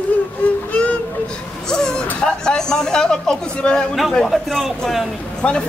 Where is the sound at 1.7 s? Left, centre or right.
Centre.